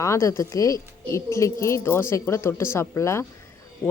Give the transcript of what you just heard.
சாதத்துக்கு, இட்லிக்கு, தோசை கூட தொட்டு சாப்பிட்லாம்.